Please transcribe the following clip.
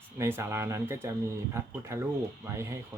ในศาลานั้นก็จะมีพระพุทธรูปไว้ให้คน